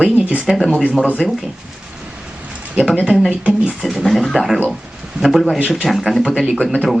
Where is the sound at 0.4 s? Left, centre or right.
Centre.